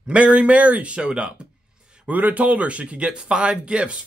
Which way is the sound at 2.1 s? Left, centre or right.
Right.